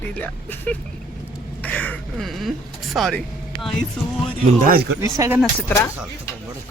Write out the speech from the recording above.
ഇല്ല, സോറി. മിണ്ടാതിരിക്കും. വിശാഖ നക്ഷത്ര.